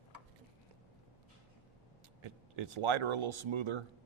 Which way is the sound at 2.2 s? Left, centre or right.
Right.